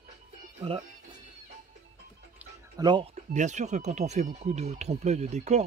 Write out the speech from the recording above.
Voilà. Alors, bien sûr que quand on fait beaucoup de trompe-l'œil de décor,